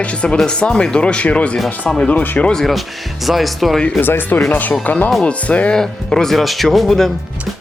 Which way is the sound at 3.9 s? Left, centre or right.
Left.